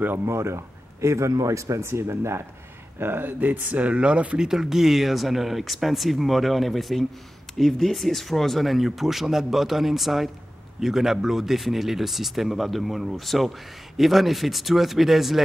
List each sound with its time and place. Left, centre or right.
0.2 s speech: right
1.0 s speech: right
3.0 s speech: right
4.5 s speech: centre